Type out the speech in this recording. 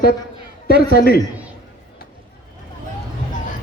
70 साली.